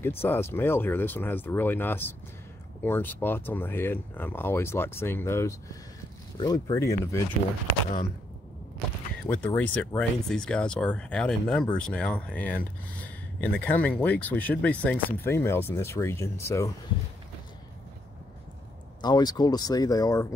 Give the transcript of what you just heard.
Good sized male here. This one has the really nice orange spots on the head. I always like seeing those. Really pretty individual. With the recent rains, these guys are out in numbers now, and in the coming weeks we should be seeing some females in this region. So always cool to see. They are